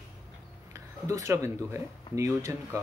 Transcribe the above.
दूसरा बिंदु है नियोजन का।